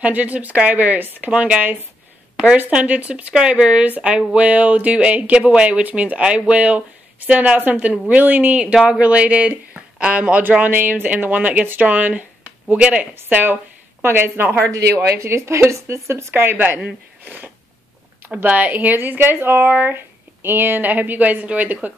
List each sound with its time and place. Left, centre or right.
0.0 s speech: centre
8.5 s speech: centre; by 14.7 s right
14.7 s speech: right
17.2 s a sound: right
18.3 s speech: right